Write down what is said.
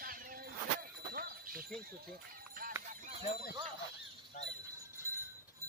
Shooting, shooting.